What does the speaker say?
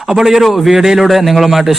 അപ്പോൾ ഈ ഒരു വീഡിയോയിലൂടെ നിങ്ങളുമായിട്ട്